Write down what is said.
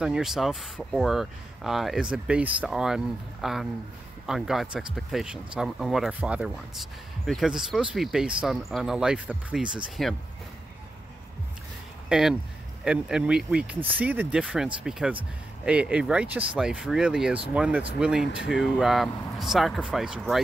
On yourself, or is it based on God's expectations, on what our Father wants? Because it's supposed to be based on a life that pleases Him. And we can see the difference, because a righteous life really is one that's willing to sacrifice